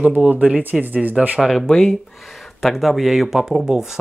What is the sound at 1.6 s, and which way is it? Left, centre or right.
Speech, centre.